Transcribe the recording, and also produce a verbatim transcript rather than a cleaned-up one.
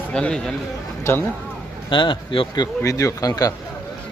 Canlı canlı. Canlı? Ha, yok yok, video kanka.